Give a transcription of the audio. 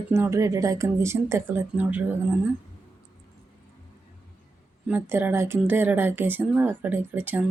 ನೋಡಿರಿ, ಎರಡು ಹಾಕಿನ ಗಿಸಿಂದ ತೆಕ್ಕಲತ್ತಿ ನೋಡ್ರಿ ಇವಾಗ ನಾನು. ಮತ್ತು ಎರಡು ಹಾಕಿನ್ರಿ, ಎರಡು ಹಾಕಿಸಿಂದ ಆ ಕಡೆ ಈ ಕಡೆ ಚಂದ.